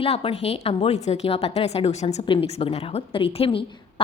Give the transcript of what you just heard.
आपण हे आंबोळीचं किंवा पातळ असा डोशांचं प्रीमिक्स बघणार आहोत. तर इथे मी